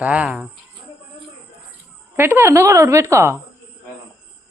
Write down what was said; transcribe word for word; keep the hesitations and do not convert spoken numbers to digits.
పెట్టుకో, నువ్వు కూడా ఒకటి పెట్టుకో.